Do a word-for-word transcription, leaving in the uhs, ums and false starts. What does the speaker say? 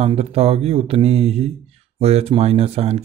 सांद्रता होगी उतनी ही O H minus ion.